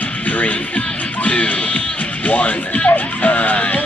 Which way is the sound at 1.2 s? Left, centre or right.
Left.